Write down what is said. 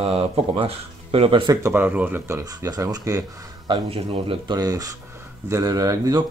Poco más, pero perfecto para los nuevos lectores. Ya sabemos que hay muchos nuevos lectores del Arácnido.